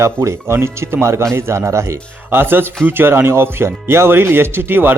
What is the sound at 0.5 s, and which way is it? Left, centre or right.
Speech, right.